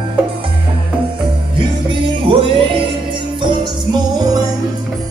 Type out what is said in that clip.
You've been waiting for this moment.